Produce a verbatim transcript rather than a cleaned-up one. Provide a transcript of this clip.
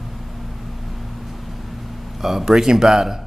Uh, Breaking Bad.